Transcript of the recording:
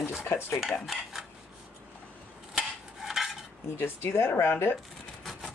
And just cut straight down. And you just do that around it.